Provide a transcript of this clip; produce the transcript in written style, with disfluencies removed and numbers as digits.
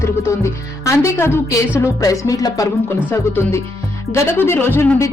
తిరుగుతోంది. అంతేకాదు, కేసులు, ప్రెస్ మీట్ల పర్వం కొనసాగుతుంది. గత కొద్ది రోజుల నుండి.